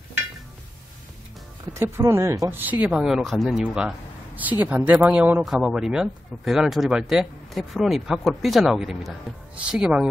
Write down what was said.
그 테프론을 시계 방향으로 감는 이유가 시계 반대 방향으로 감아버리면 배관을 조립할 때 테프론이 밖으로 삐져나오게 됩니다. 시계 방향.